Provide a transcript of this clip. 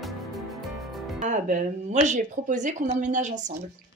Ah ben, moi je lui ai proposé qu'on emménage ensemble.